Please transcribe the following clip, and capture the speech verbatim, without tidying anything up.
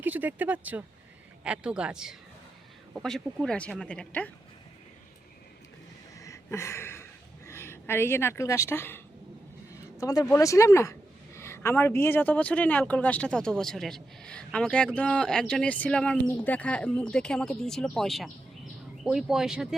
কিছু দেখতে পাচ্ছ? এত গাছ। ওপাশে পুকুর আছে আমাদের একটা। আর এই যে নারকেল গাছটা, তোমাদের বলেছিলাম না, আমার বিয়ে যত বছরের নারকেল গাছটা তত বছরের। আমাকে একদম একজন এসেছিলো, আমার মুখ দেখা মুখ দেখে আমাকে দিয়েছিল পয়সা। ওই পয়সাতে।